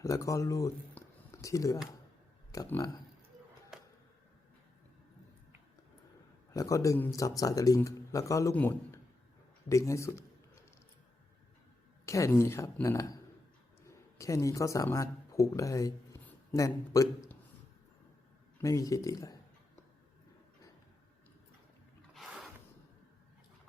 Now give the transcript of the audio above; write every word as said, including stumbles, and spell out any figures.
แล้วก็ลูด ที่เหลือ กลับมา แล้วก็ดึงจับสายสลิงแล้วก็ลูกหมุน ดึงให้สุด แค่นี้ครับนั่นนะ แค่นี้ก็สามารถผูกได้ แน่นปึ๊ด ไม่มีที่ติเลย